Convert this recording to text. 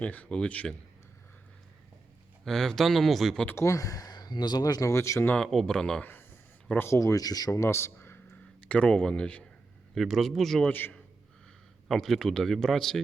Величин. В даному випадку незалежна величина обрана, враховуючи, що в нас керований віброзбуджувач, амплітуда вібрацій.